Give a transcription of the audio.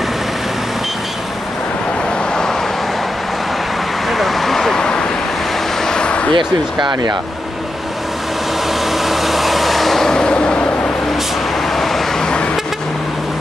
Eerst in de Scania.